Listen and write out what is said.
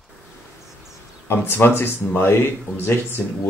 Am 20. Mai um 16 Uhr.